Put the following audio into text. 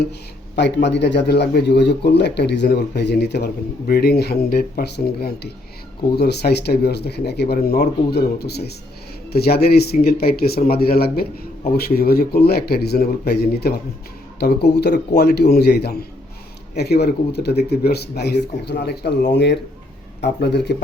Pint মাদিটা যাদের লাগবে যোগাযোগ করলে একটা রিজনেবল প্রাইসে নিতে পারবেন। Breeding 100% guarantee. কবুতরের সাইজটা ভিউয়ার্স দেখেন, একেবারে নর কবুতরের মতো সাইজ। তো যাদের এই single pint racer মাদিটা লাগবে অবশ্যই যোগাযোগ করলে একটা রিজনেবল প্রাইসে নিতে পারবেন। তবে কবুতরের কোয়ালিটি অনুযায়ী দাম। একেবারে কবুতরটা দেখতে ভিউয়ার্স বাইরের কবুতর। আরেকটা লংয়ের আপনাদেরকে।